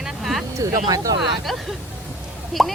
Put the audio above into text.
นะคะ ถือดอกไม้ตลอดเวลา ก็คือ